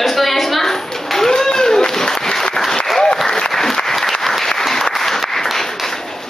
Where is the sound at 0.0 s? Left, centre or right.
Centre.